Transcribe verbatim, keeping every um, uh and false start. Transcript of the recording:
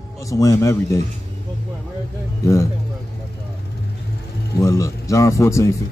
Supposed to wear them every day. Supposed to wear them every day? Yeah. I can't wear them to my job. Well, look, John fourteen.